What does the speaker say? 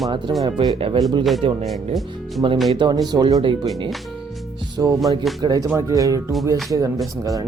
మాత్రమే అవైలబుల్గా అయితే ఉన్నాయండి. సో మనకి మిగతా అన్నీ సోల్డ్ అవుట్ అయిపోయినాయి. సో మనకి ఇక్కడైతే మనకి 2 BHK కనిపిస్తుంది కదండి.